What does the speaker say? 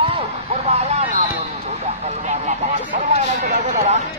Berbahaya, namun sudah keluar lapangan permainan saudara-saudara.